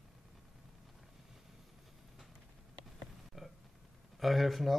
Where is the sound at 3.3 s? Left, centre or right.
Centre.